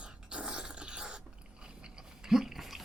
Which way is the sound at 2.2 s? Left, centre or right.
Centre.